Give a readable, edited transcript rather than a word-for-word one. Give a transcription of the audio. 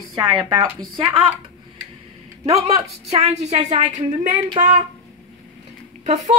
Say about the setup. Not much changes as I can remember.